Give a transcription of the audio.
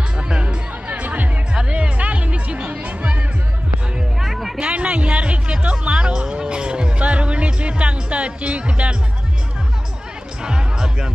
अरे, नहीं, नहीं, यार, के तो मारो। परवनी ती तंगता चीकदन।